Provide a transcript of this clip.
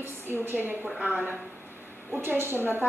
Hifz i učenje Kur'ana. Učešćem na